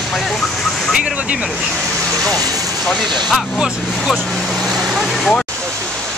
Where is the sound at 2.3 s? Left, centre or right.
Right.